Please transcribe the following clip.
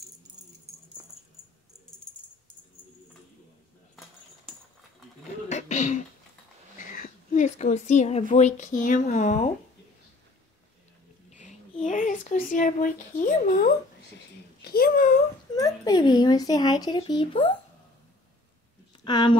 Let's go see our boy Camo. Here, let's go see our boy Camo. Camo, look, baby. You want to say hi to the people? I'm